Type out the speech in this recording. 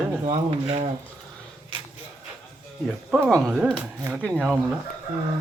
வாங்கணும்ல. எப்போ வாங்குது? எனக்கு ஞாபகம் இல்லை.